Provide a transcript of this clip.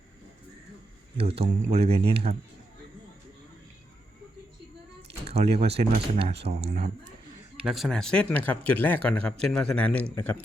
อยู่ตรงบริเวณนี้นะครับ เขาเรียกว่าเส้นวาสนา2นะครับ ลักษณะเส้นนะครับ จุดแรกก่อนนะครับ เส้นวาสนา1นะครับ